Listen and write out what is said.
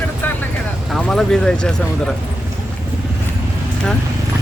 आम्हाला भिजायचं आहे समुद्रात. हां.